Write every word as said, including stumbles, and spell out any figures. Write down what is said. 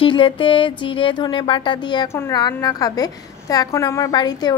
শিলেতে জিরে ধনে বাটা দিয়ে এখন রান্না খাবে। তো এখন আমার বাড়িতে।